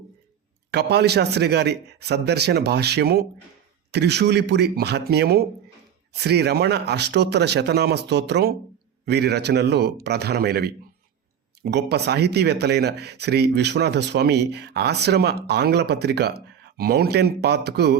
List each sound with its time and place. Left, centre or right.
0.7 s speech: right